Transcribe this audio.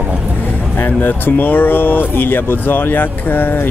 And tomorrow, Ilya Bozoliak,